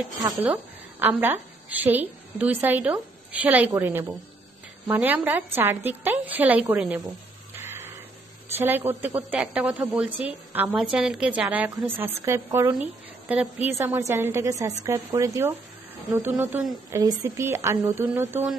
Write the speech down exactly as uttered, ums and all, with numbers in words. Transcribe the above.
থাকলো, আমরা সেই দুই সাইডও সেলাই করে নেব, মানে আমরা চারদিকটাই সেলাই করে নেব। সেলাই করতে করতে একটা কথা বলছি, আমার চ্যানেলকে যারা এখনও সাবস্ক্রাইব করোনি তারা প্লিজ আমার চ্যানেলটাকে সাবস্ক্রাইব করে দিও। নতুন নতুন রেসিপি আর নতুন নতুন।